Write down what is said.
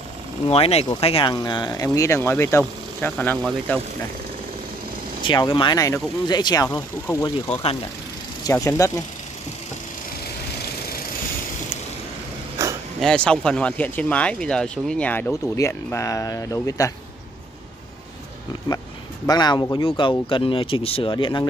Ngói này của khách hàng em nghĩ là ngói bê tông, chắc khả năng ngói bê tông này. Trèo cái mái này nó cũng dễ trèo thôi, cũng không có gì khó khăn cả. Trèo chân đất nhé. Xong phần hoàn thiện trên mái, bây giờ xuống cái nhà đấu tủ điện và đấu với tần. Bác nào mà có nhu cầu cần chỉnh sửa điện năng.